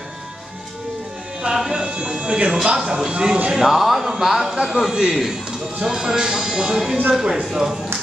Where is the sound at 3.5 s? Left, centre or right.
Centre.